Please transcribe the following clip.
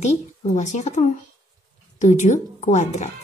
Luasnya ketemu 7 kuadrat.